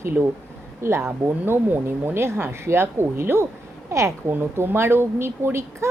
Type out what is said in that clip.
লাবণ্য মনে মনে হাসিয়া কহিল, এখনো তোমার অগ্নি পরীক্ষা।